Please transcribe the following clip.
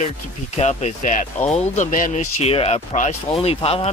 To pick up is that all the menus here are priced only 500.